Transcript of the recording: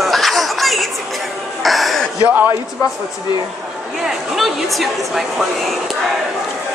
You're our YouTuber for today. Yeah, you know, YouTube is my calling.